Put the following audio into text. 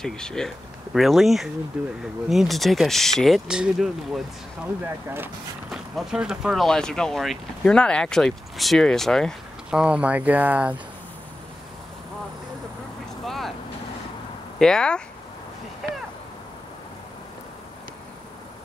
Take a shit. Really? I'm gonna do it in the woods. You need to take a shit? I'm gonna do it in the woods. I'll be back, guys. I'll turn to fertilizer, don't worry. You're not actually serious, are you? Oh my god. Oh, there's a perfect spot. Yeah? Yeah.